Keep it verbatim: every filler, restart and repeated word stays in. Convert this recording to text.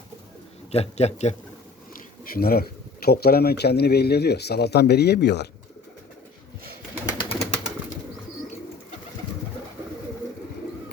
Gel gel gel. Şunlara bak. Toklar hemen kendini belli ediyor. Sabahtan beri yemiyorlar.